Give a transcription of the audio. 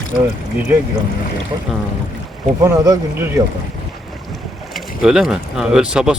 Evet, gece granaj yapar. Ha. Kopana'da gündüz yapar. Öyle mi? Ha, Evet. öyle sabah.